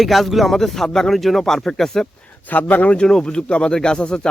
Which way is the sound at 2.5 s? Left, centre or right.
Left.